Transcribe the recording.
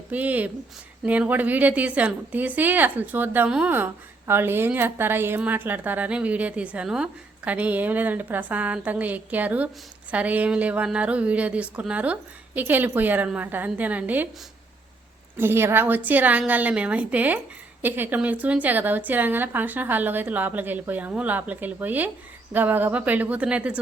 చెప్పి నేను కూడా వీడియో తీశాను. తీసి అసలు చూద్దాము వాళ్ళు ఏం చేస్తారా ఏం మాట్లాడతారా అని వీడియో తీశాను. కానీ ఏం లేదండి, ప్రశాంతంగా ఎక్కారు. సరే ఏమి లేవన్నారు, వీడియో తీసుకున్నారు, ఇక వెళ్ళిపోయారనమాట. అంతేనండి. ఇక వచ్చి రాగానే మేమైతే ఇక ఇక్కడ మీకు చూపించా కదా, వచ్చి రాగానే ఫంక్షన్ హాల్లోకి అయితే లోపలికి వెళ్ళిపోయాము. లోపలికి వెళ్ళిపోయి గబా గబా పెళ్లి కూతురుని అయితే.